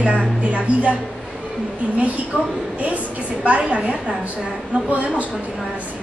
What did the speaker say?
De la vida en México es que se pare la guerra, o sea, no podemos continuar así.